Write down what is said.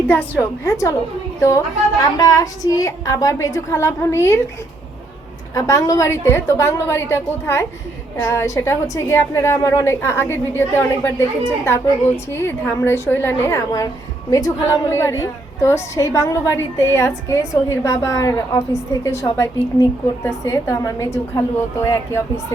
বৃদ্ধাশ্রম। হ্যাঁ চলো। তো আমরা আসছি আবার মেজো খালামণির বাংলো বাড়িতে। তো বাংলো বাড়িটা কোথায় সেটা হচ্ছে গিয়ে আপনারা আমার অনেক আগের ভিডিওতে অনেকবার দেখেছেন, তারপর বলছি ধামরাই শৈলানে আমার মেজো খালামণি বাড়ি। তো সেই বাংলো বাড়িতে আজকে সহির বাবার অফিস থেকে সবাই পিকনিক করতেছে। তো আমার মেজো খালুও তো একই অফিসে।